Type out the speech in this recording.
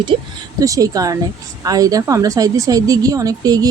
তো সেই কারণে। আর এই দেখো আমরা সাইড দিয়ে সাইড দিয়ে গিয়ে অনেকটা এগিয়ে।